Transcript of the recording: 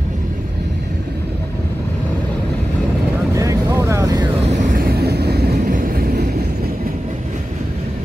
It's getting cold out here.